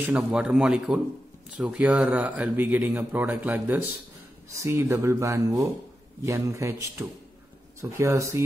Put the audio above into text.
Of water molecule. So here I'll be getting a product like this, C double band O NH2. So here C